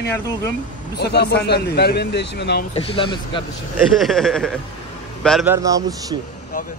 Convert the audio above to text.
Yerde oluyorum. Bu sefer senden deneyeceğim. Berberin değişimi namusu kirlenmesin kardeşim. Berber namus işi. Tabii.